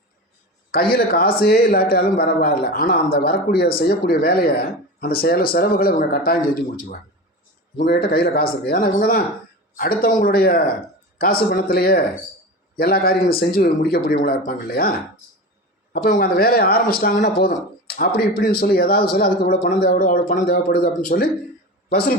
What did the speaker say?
கையில் காசே இல்லாட்டாலும் பரவாயில்ல, ஆனால் அந்த வரக்கூடிய செய்யக்கூடிய வேலையை அந்த செலவுகளை இவங்க கட்டாயம் செஞ்சு முடிச்சுக்குவாங்க. இவங்ககிட்ட கையில் காசு இருக்குது. ஏன்னா இவங்க தான் அடுத்தவங்களுடைய காசு பணத்திலேயே எல்லா காரியங்களும் செஞ்சு முடிக்கக்கூடியவங்களாக இருப்பாங்க இல்லையா? அப்போ இவங்க அந்த வேலையை ஆரம்பிச்சிட்டாங்கன்னா போதும், அப்படி இப்படின்னு சொல்லி ஏதாவது சொல்லி அதுக்கு இவ்வளோ பணம் தேவைப்படும், அவ்வளோ பணம் தேவைப்படுது அப்படின்னு சொல்லி வசூல்.